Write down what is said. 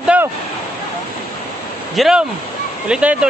Ito. Jerome, ulit tayo ito.